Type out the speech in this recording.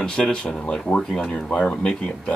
Citizen and like working on your environment, making it better.